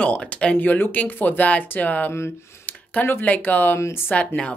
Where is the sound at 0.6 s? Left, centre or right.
Left.